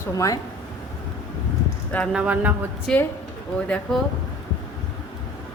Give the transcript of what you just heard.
সময় রান্না বান্না হচ্ছে। ও দেখো।